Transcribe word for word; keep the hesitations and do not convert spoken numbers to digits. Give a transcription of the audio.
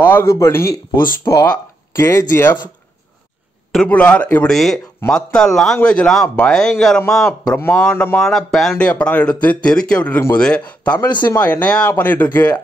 Baahubali, Pushpa, K G F, triple R இப்படி மற்ற லாங்குவேஜ்லாம் பயங்கரமாக பிரம்மாண்டமான பேன் இண்டியா படம் எடுத்து தெறிக்க விட்டுட்டு இருக்கும்போது தமிழ் சினிமா என்னையா பண்ணிட்டு இருக்கு?